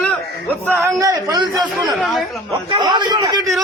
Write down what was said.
ఉత్సాహంగా పనులు చేసుకున్నారు. ఒక్క టికెట్.